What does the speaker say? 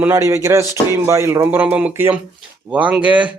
முன்னாடி வைக்கிற stream boil ரொம்ப ரொம்ப முக்கியம். வாங்க.